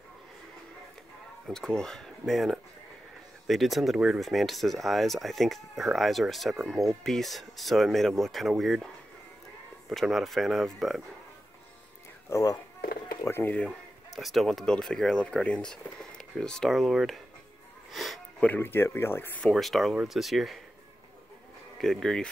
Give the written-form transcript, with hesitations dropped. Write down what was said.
That's cool. Man, they did something weird with Mantis's eyes. I think her eyes are a separate mold piece, so it made them look kind of weird, which I'm not a fan of, but oh well. What can you do? I still want to build a figure. I love Guardians. Here's a Star-Lord. What did we get? We got like 4 Star-Lords this year. Good grief.